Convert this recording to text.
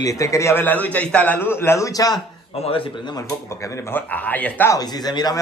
Usted quería ver la ducha, ahí está la ducha. Vamos a ver si prendemos el foco para que mire mejor. Ahí está, hoy sí se mira mejor.